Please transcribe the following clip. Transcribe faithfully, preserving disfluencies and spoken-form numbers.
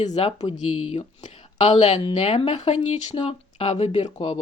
За подією, але не механічно, а вибірково.